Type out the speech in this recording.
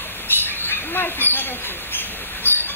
Мальчик хороший.